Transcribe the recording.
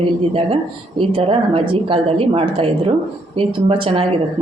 ಇಲ್ದಿದ್ದಾಗ ಈ ಥರ ನಮ್ಮ ಅಜ್ಜಿ ಕಾಲದಲ್ಲಿ ಮಾಡ್ತಾಯಿದ್ರು. ಇದು ತುಂಬ ಚೆನ್ನಾಗಿರುತ್ತೆ.